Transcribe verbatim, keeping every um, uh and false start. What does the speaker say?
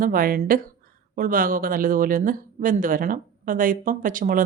വഴണ്ട് ഉൾഭാഗമൊക്കെ നല്ലതുപോലെ ഒന്ന് വെന്ത് വരണം. അപ്പോൾ അതാ ഇപ്പം പച്ചമുളക്.